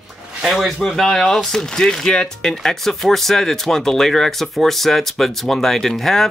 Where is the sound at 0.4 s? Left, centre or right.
Centre.